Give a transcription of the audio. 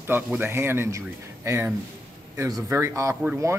Stuck with a hand injury, and it was a very awkward one.